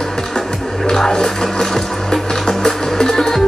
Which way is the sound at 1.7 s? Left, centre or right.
Centre.